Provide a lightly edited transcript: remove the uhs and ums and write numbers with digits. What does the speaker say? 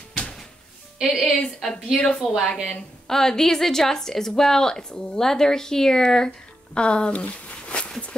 It is a beautiful wagon. These adjust as well. It's leather here. Let's put